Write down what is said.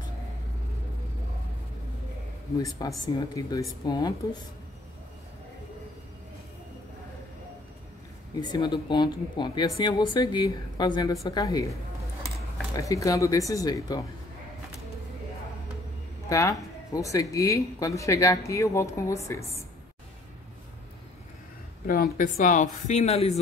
No espacinho aqui, 2 pontos. Em cima do ponto, um ponto. E assim eu vou seguir fazendo essa carreira. Vai ficando desse jeito, ó. Tá? Vou seguir, quando chegar aqui eu volto com vocês. Pronto, pessoal, finalizou.